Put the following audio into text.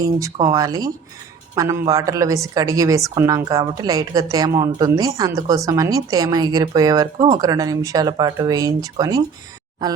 వేయించుకోవాలి. మనం వాటర్లో వేసి కడిగి వేసుకున్నాం కాబట్టి లైట్గా తేమ ఉంటుంది. అందుకోసమని తేమ ఎగిరిపోయే వరకు ఒక 2 నిమిషాల పాటు వేయించుకొని.